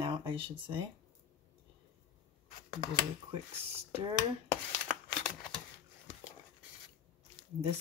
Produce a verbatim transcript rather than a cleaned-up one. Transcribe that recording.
Out, I should say. Give it a quick stir. This